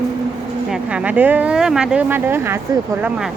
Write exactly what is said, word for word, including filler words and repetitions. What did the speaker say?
เนี่ยค่ะมาเด้อมาเด้อมาเด้อหาซื้อผลไม้